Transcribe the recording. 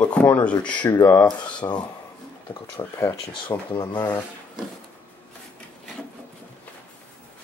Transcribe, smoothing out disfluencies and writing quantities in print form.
The corners are chewed off, so I think I'll try patching something in there.